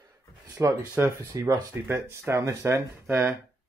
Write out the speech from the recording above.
Slightly surfacey rusty bits down this end there.